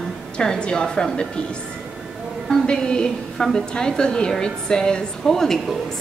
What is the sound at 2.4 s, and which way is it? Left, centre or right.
A woman's voice, centre.